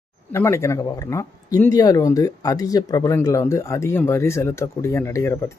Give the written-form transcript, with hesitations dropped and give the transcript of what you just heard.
நம்ம இன்றைக்கி என்ன பார்க்குறோன்னா, இந்தியாவில் வந்து அதிக பிரபலங்களில் வந்து அதிகம் வரி செலுத்தக்கூடிய நடிகரை பற்றி.